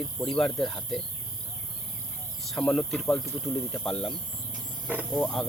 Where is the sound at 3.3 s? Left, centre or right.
Centre.